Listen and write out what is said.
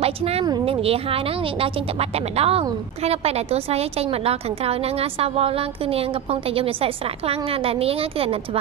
3ឆ្នាំនាងនិយាយហើយហ្នឹងនាងដើរចេញទៅបាត់តែម្ដងហើយនៅពេលដែលតួស្រីចេញមកដល់ខាងក្រោយហ្នឹងសាវលឡើងគឺនាងកំពុងតែយំសែកស្រាក់ខ្លាំងណាស់ដែលនាងគឺអាណិត។